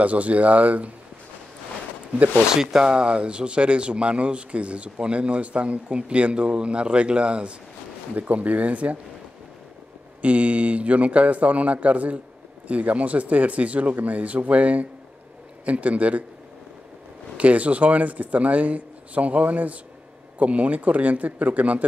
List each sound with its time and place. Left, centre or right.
0.0 s speech: right
2.5 s speech: centre; by 8.9 s right
10.2 s speech: right
17.4 s speech: right